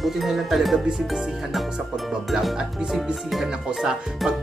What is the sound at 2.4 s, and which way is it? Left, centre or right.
Music, centre.